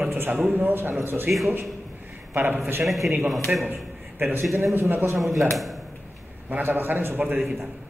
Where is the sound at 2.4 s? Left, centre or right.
Right.